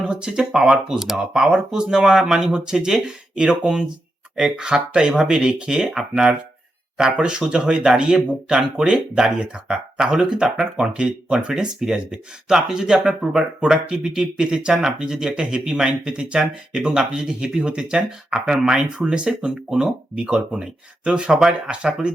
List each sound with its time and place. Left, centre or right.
0.1 s speech: right
14.7 s speech: centre
21.7 s speech: right